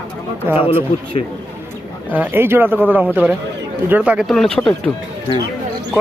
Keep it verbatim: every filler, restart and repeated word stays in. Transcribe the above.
এটা বলে পুচ্ছে। আহ, এই জোড়াতে কত দাম হতে পারে? এই জোড়া তো আগের তুলনায় ছোট একটু। হ্যাঁ।